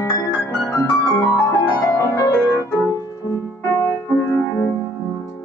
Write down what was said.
(no speech)